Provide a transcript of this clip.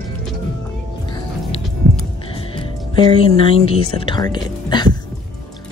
Very 90s of Target.